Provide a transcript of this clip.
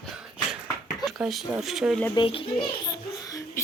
Arkadaşlar, şöyle bekliyoruz. Bir